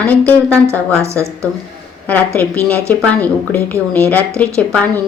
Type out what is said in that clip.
अनेक देवतांचा वास असतो. रात्री पिण्याचे पाणी उघडे ठेवू नये. रात्रीचे पाणी.